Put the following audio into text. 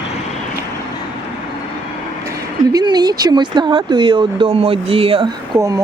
Він мені чимось нагадує от Домо ді Комо.